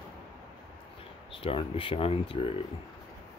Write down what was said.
Starting to shine through.